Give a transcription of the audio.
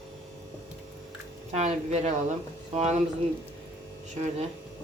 Bir tane biber alalım. Soğanımızın şöyle.